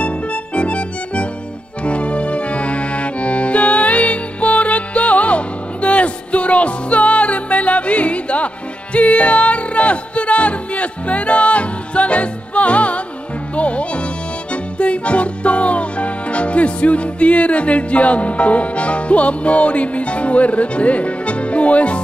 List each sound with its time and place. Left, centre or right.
0.0 s music: left
1.8 s accordion: left
8.9 s music: left